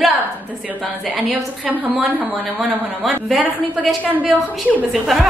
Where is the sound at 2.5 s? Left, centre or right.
Centre.